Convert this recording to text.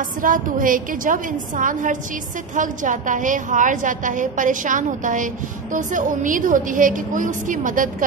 आसरा तू है कि जब इंसान हर चीज़ से थक जाता है, हार जाता है, परेशान होता है, तो उसे उम्मीद होती है कि कोई उसकी मदद।